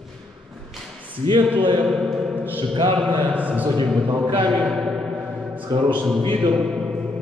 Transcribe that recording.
Светлая, шикарная, с высокими потолками, с хорошим видом.